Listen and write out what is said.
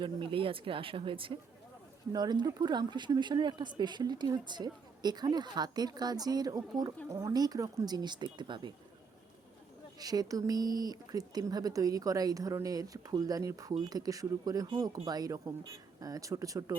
মিলেই আজকে আসা হয়েছে। নরেন্দ্রপুর রামকৃষ্ণ মিশনের একটা স্পেশালিটি হচ্ছে এখানে হাতের কাজের ওপর অনেক রকম জিনিস দেখতে পাবে। সে তুমি কৃত্রিমভাবে তৈরি করা এই ধরনের ফুলদানির ফুল থেকে শুরু করে হোক বা এরকম ছোট ছোট।